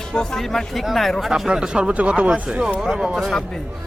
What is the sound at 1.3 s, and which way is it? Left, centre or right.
Speech, centre.